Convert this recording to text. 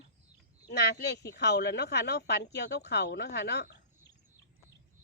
นาเลขสีเข่าแล้วเนาะค่ะเนาะฝันเกี่ยวกับเข่าเนาะค่ะเนาะ